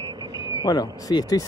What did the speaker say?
Bueno, sí, estoy